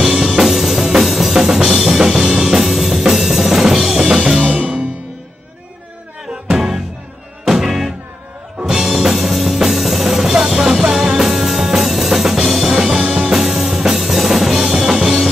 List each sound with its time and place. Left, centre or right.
0.1 s music: centre
4.5 s music: right
7.4 s music: centre